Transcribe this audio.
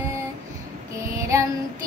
കേരം.